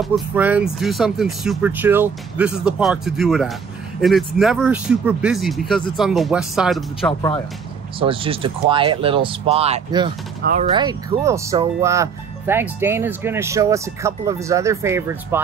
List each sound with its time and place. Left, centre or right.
0.0 s speech: centre
8.0 s speech: centre
10.4 s speech: right
10.7 s speech: centre